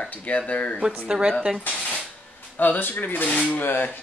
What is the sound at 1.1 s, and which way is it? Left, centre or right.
Speech, centre.